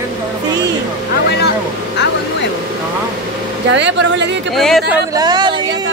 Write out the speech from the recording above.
Sí. Ah, bueno, agua nuevo. Ajá. Ya ve, por eso le dije que preguntara. Eso, Gladys.